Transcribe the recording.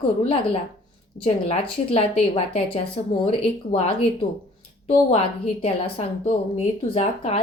करू लागला. जंगलात शिरला तेव्हा त्याच्यासमोर एक वाघ येतो. तो वाघही त्याला सांगतो, मी तुझा काळ.